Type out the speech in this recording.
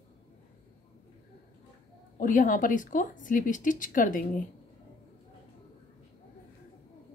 और यहाँ पर इसको स्लिप स्टिच कर देंगे।